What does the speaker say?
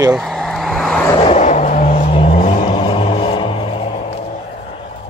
El.